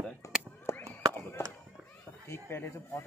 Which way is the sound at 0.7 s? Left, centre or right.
Left.